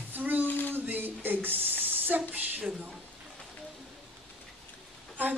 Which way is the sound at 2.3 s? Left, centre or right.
Right.